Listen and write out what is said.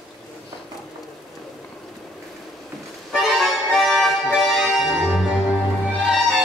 (no speech)